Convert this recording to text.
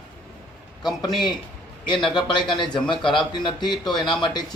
Company એ નગરપાલિકાને જમા કરાવતી નથી, તો એના માટે.